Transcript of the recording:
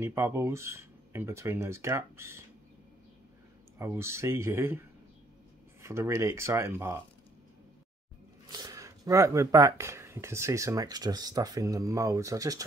Any bubbles in between those gaps. I will see you for the really exciting part. Right, we're back. You can see some extra stuff in the molds. I just